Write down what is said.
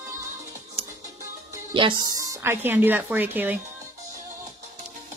Yes, I can do that for you, Kaylee.